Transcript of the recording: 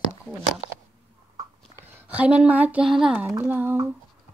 สักครู่นะครับ ใครมันมาจะหลานเรา